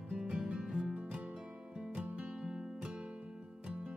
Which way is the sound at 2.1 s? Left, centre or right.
Right.